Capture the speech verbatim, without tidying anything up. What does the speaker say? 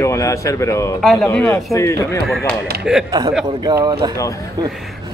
Con la de ayer, pero. Ah, ¿es la misma de ayer? Sí, la misma por cábala. Por cábala. Por cábala.